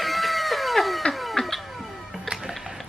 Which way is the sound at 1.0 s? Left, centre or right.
Centre.